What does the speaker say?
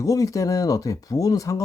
제곱일 때는 어떻게? 부호는 상관.